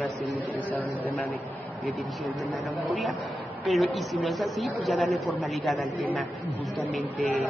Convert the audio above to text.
Interesado en el tema de dirigir el tema de la auditoría, pero y si no es así, pues ya darle formalidad al tema justamente.